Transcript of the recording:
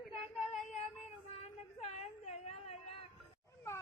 దండాలయ్యా, మీరు మా అన్నకు సాయం చేయాలయ్యా. మా.